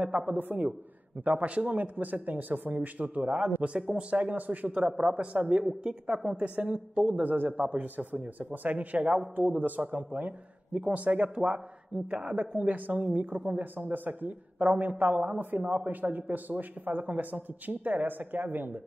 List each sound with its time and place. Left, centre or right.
0.4 s a woman's voice: right
1.2 s a woman's voice: right
1.7 s a woman's voice: right
10.7 s a woman's voice: right
12.3 s a woman's voice: right